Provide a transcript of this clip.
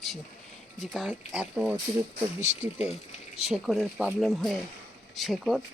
যে কারণ এত অতিরিক্ত বৃষ্টিতে শেকড়ের প্রবলেম হয়ে শেকড়।